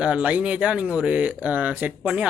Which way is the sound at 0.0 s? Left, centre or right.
Right.